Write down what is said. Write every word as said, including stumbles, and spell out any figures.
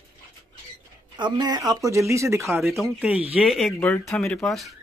अब मैं आपको जल्दी से दिखा देता हूँ कि ये एक बर्ड था मेरे पास।